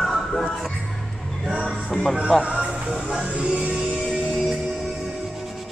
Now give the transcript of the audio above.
Kapal pa.